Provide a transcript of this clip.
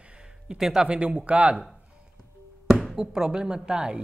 E tentar vender um bocado. O problema tá aí.